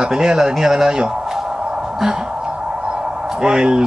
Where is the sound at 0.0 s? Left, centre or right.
Centre.